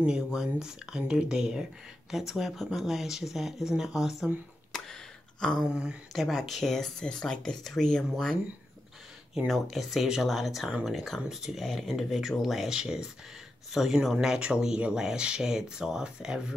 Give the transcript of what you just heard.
New ones under there. That's where I put my lashes at. Isn't that awesome? They're by Kiss. It's like the 3-in-1. You know, it saves you a lot of time when it comes to adding individual lashes. So, you know, naturally your lash sheds off.